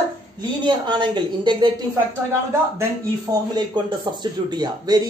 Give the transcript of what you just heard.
Linear ആണെങ്കിൽ integrating factor കാണുക, then ഈ ഫോർമുലയിൽ കൊണ്ട് സബ്സ്റ്റിറ്റ്യൂട്ട് ചെയ്യുക. വെരി